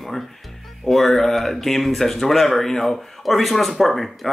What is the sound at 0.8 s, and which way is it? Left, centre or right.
Speech, centre.